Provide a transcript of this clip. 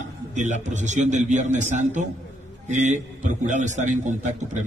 De la procesión del Viernes Santo, he procurado estar en contacto.